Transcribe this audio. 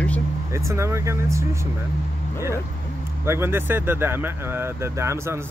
It's an American institution, man. Yeah. Like when they said that the Amazon is